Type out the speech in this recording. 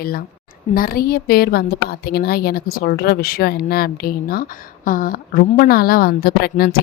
நிறைய பேர் வந்து பார்த்திங்கன்னா எனக்கு சொல்கிற விஷயம் என்ன அப்படின்னா, ரொம்ப நாளாக வந்து ப்ரெக்னன்சி.